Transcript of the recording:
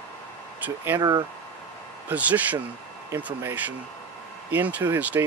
to enter position information into his